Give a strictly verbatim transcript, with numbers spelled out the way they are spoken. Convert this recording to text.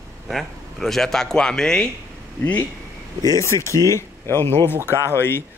Né? Projeto Aquaman. E esse aqui é o novo carro aí.